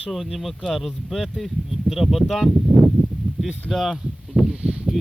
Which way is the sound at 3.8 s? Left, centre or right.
Centre.